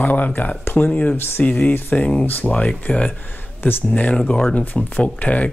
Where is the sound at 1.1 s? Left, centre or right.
Left.